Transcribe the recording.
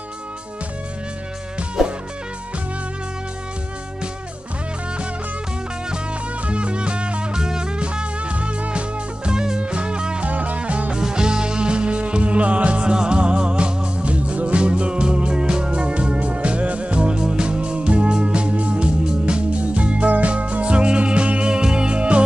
Lunglaisa mil zo lou het hon. Chung